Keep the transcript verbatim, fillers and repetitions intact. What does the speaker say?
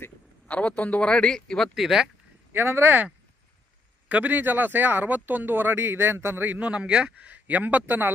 ಅರವತ್ತೊಂದೂವರೆ ಅಡಿ ಇವತ್ತಿದೆ. ಏನಂದರೆ ಕಬಿನಿ ಜಲಾಶಯ ಅರವತ್ತೊಂದೂವರೆ ಅಡಿ ಇದೆ ಅಂತಂದರೆ ಇನ್ನೂ ನಮಗೆ ಎಂಬತ್ತ ನಾಲ್ಕು.